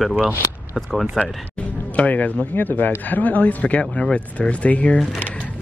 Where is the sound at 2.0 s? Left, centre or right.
Left.